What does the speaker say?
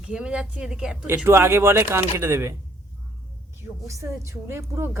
ঘেমে যাচ্ছি এদিকে এত। একটু আগে বলে কান কেটে দেবে। কি অবস্থা, চুলে পুরো।